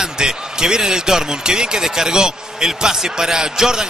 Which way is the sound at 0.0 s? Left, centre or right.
Right.